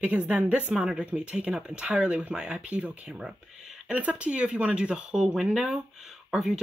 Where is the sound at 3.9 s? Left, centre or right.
Centre.